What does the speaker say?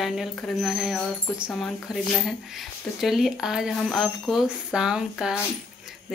Sandal खरीदना है और कुछ सामान खरीदना है। तो चलिए आज हम आपको शाम का।